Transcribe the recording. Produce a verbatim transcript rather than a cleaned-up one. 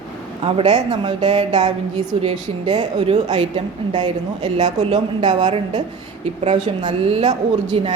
അവിടെ നമ്മളുടെ ഡാവിഞ്ചി സുരേഷിന്റെ ഒരു ഐറ്റം ഉണ്ടായിരുന്നു. എല്ലാ കൊല്ലവും ഉണ്ടാവാറുണ്ട്. ഇപ്രാവശ്യം നല്ല ഒറിജിനൽ.